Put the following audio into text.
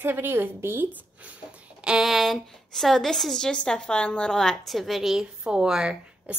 Activity with beads. And so this is just a fun little activity for